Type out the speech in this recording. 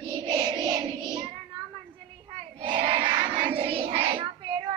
మేరా నామ్ అంజలి high. నా పేరు.